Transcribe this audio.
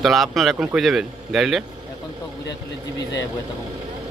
তাহলে আপনার এখন কই যাবেন গাড়িলে? এখন তো ঘুরে তুলে জিবি যায় বই তখন।